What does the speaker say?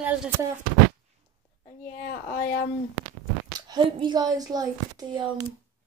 Editor. And yeah, I hope you guys like the